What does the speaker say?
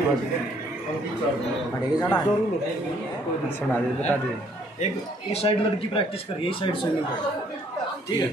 अड़े जाना। सुना दे, बता दे। एक इस साइड लड़की प्रैक्टिस कर रही है, इस साइड स्विमिंग कर रही है, ठीक है।